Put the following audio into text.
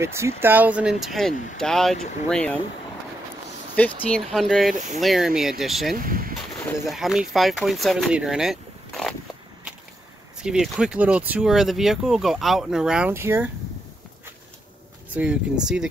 A 2010 Dodge Ram 1500 Laramie Edition. It has a Hemi 5.7 liter in it. Let's give you a quick little tour of the vehicle. We'll go out and around here so you can see the